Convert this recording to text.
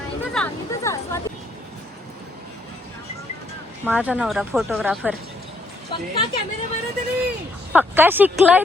माझा नवरा फोटोग्राफर पक्का शिकलाय.